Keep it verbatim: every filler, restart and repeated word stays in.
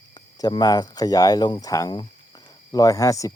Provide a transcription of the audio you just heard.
จะมาขยายลงถัง ร้อยห้าสิบ